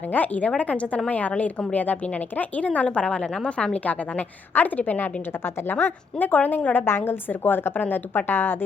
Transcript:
இதை விட கஞ்சத்தனமாக யாராலும் இருக்க முடியாது அப்படின்னு நினைக்கிறேன். இருந்தாலும் பரவாயில்ல, நம்ம ஃபேமிலிக்காக தானே. அடுத்த டிப் என்ன அப்படின்றத பார்த்துடலாமா? இந்த குழந்தைங்களோட பேங்கிள்ஸ் இருக்கும், அதுக்கப்புறம் அந்த துப்பட்டா அது.